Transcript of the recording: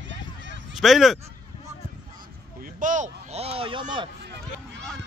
Spelen! Goeie bal. Oh, jammer.